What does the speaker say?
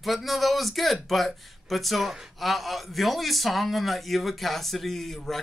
But no, that was good. But so the only song on that Eva Cassidy